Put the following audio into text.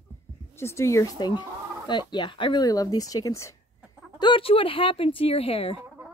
Just do your thing. But yeah, I really love these chickens. Doortje, what happened to your hair?